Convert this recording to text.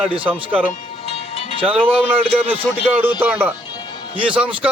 ఈ సంస్కారం చంద్రబాబు నాయుడు గారిని సూటిగా అడుగుతా ఉండా, ఈ సంస్కారం.